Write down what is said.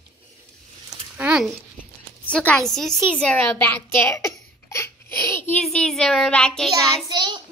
So guys, you see Zero back there? You see Zero back there, guys?